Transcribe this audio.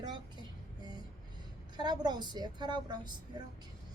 이렇게 예. 카라브라우스예요. 카라브라우스 이렇게.